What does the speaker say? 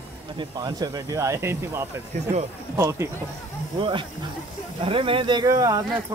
मैंने 500 रुपये दिया, आया ही नहीं वापस। किसको? बॉबी को। वो अरे मैंने देखा हाथ में।